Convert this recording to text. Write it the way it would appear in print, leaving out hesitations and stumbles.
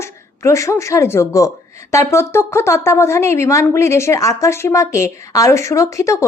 প্রশংসার যোগ্য। তার প্রত্যক্ষ তত্ত্বাবধানে এই বিমানগুলি দেশের আকাশসীমাকে আরও সুরক্ষিত।